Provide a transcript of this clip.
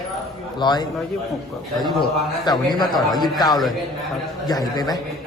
100 126ครับ 126แต่วันนี้มาต่อย129เลย ครับ ใหญ่ไปไหม